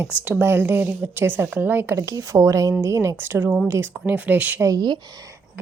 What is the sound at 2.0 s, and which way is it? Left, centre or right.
A woman's voice, right.